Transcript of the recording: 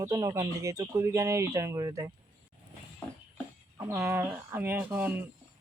মতন ওখান থেকে চক্ষু বিজ্ঞানে রিটার্ন করে দেয়। আমি এখন।